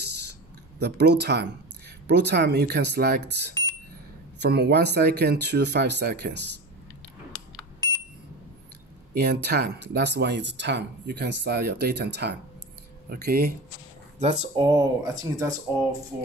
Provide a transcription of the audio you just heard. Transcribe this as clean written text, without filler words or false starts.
The blow time. Blow time you can select from 1 second to 5 seconds. And time, last one is time. You can set your date and time. Okay, that's all. I think that's all for.